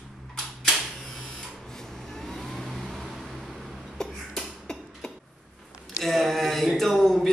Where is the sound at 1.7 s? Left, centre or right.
Centre.